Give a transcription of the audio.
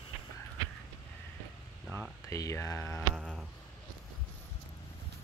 Đó thì.